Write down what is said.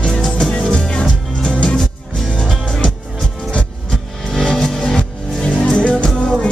There goes.